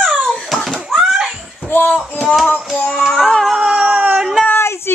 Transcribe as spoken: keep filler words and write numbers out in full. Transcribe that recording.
Why? Wah, wah, wah. Oh, nice.